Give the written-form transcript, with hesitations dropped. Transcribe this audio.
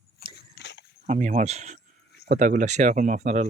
আমি আমার কথাগুলা শেয়ার করবো আপনারা।